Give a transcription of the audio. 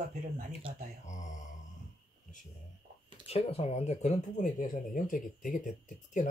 배를 많이 받아요. 아, 그러시네. 최 전도사님 완전 그런 부분에 대해서는 영적이 되게 뛰어나.